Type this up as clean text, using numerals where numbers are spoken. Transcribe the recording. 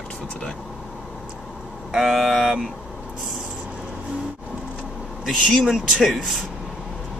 For today. The human tooth.